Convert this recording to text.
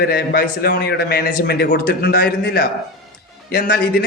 ബാഴ്സലോണയുടെ മാനേജ്മെന്റ് കൊടുത്തിട്ടുണ്ടായിരുന്നില്ല. എന്നാൽ ഇതിനെ